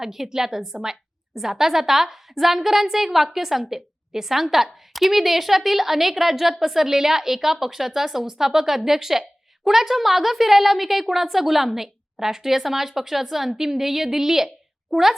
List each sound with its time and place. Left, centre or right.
0.0 s a woman's voice: centre